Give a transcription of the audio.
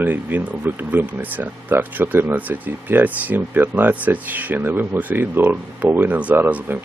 Він вимкнеться. Так, 14,5, 7, 15, ще не вимкнувся і повинен зараз вимкнутися.